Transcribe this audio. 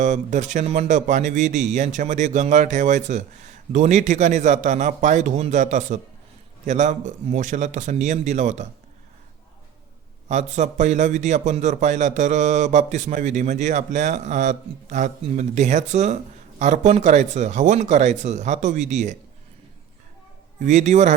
दर्शन मंडप आणि वेदी यांच्यामध्ये गंगाळ ठेवायचं. दोन्ही ठिकाणी जाताना पाय धुवून जात असत. त्याला मोशेला तसा नियम दिला होता. आजचा पहिला विधी आपण जर पाहिला तर बाप्तिस्मा विधी, म्हणजे आपल्या देहाचं अर्पण करायचं, हवन करायचं, हा तो विधी आहे. वेदीवर.